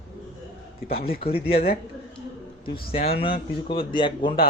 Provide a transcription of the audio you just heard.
তুই পাবলিক করি দিয়া দেখ, তুই চ্যাং না কিছু খবর দিয়ে 1 ঘন্টা।